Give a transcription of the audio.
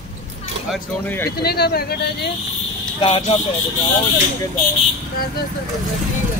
हाँ, दोनों ही। कितने का पैकेट है ये? 10 का पैकेट है, 10 10 रुपये का, ठीक है।